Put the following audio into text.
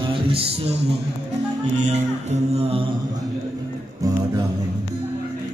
Dari semua yang telah padam.